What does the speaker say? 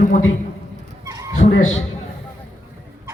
Modi Suresh.